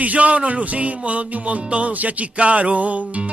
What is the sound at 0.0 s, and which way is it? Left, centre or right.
Music, right.